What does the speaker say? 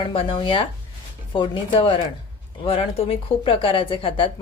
आपण बनवूया फोडणीचं वरण. वरण तुम्ही खूप प्रकाराचे खातात.